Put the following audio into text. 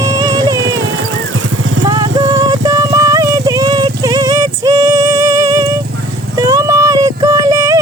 মাগো তোমায় দেখেছি, তোমার কোলে।